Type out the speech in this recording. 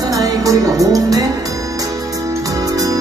ない、これが本音。